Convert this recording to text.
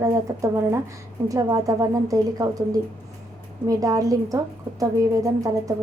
దాతృత్వం వలన ఇంట్లో వాతావరణం తేలిక అవుతుంది. మీ డార్లింగ్తో కొత్త విభేదం తలెత్తవచ్చు.